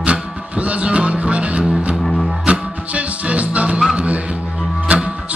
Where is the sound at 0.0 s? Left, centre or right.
Right.